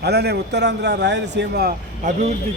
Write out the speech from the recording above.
అలానే ఉత్తరాంధ్ర రాయలసీమ అభివృద్ధి.